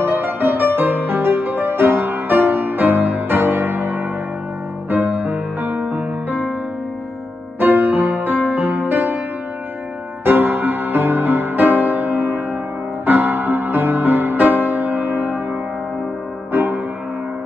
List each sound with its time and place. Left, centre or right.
0.0 s music: right
7.6 s music: right
10.2 s music: right
16.5 s music: right